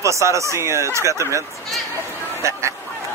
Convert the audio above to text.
Passar assim discretamente.